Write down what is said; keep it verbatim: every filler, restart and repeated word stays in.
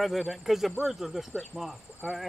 Rather than, because the birds will just rip them off. I